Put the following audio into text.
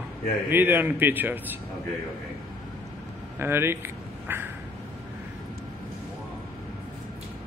Video and pictures. Okay. Eric.